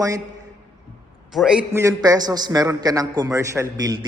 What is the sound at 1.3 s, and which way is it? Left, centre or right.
A man's voice, centre.